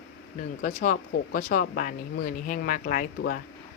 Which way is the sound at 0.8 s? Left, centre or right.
Left.